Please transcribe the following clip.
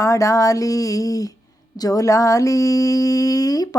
పాడాలి జోలాలి.